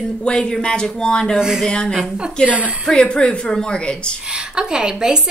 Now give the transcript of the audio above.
Wave your magic wand over them and get them pre-approved for a mortgage. Okay,